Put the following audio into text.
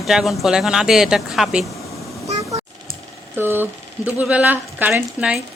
Dragon ফল এখন আদে এটা খাবে। তো দুপুরবেলা কারেন্ট নাই।